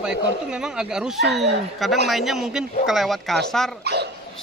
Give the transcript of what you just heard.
Ekor tuh memang agak rusuh. Kadang mainnya mungkin kelewat kasar.